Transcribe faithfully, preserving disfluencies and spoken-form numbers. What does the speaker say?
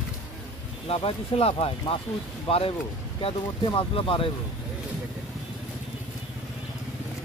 লাফাইতেছে, লাফায় মাছ বাড়াইবো, কেদ মধ্যে মাছগুলো বাড়াইবো।